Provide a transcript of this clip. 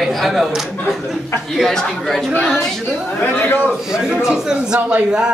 I'm Elvin. You guys can graduate. Ready to go. Ready to go. Not like that.